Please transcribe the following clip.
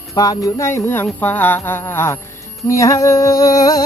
ปานอยู่ในเมืองฟ้า เมียเอ้